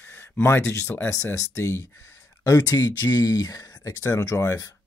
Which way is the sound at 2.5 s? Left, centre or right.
Left.